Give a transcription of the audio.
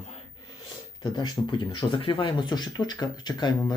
Та далі тому подібне. Що, закриваємо цього щиточка, чекаємо.